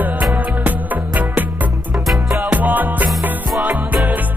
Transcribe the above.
Jah want to do wonders.